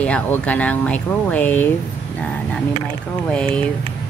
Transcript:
Og kanang microwave na nami microwave.